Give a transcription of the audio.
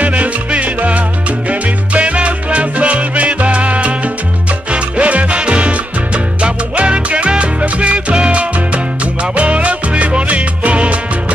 Tienes vida, que mis penas las olvida. Eres tú la mujer que necesito, un amor así bonito.